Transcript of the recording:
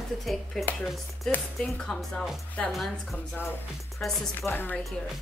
To take pictures, this thing comes out, that lens comes out. Press this button right here.